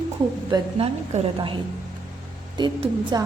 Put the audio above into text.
खूप बदनामी करत आहेत. ते तुमचा.